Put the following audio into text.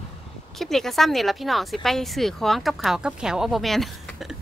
คลิปนี้ก็ส่ำนี่ล่ะพี่น้อง สิไปซื้อของกับข้าวกับแขว เอาบ่แม่น